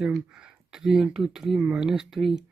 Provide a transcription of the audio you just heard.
3 into 3 minus 3.